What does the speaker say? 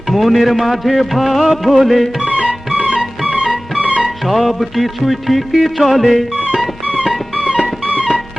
মনের মাঝে ভাব হলে সব কিছুই ঠিকই চলে।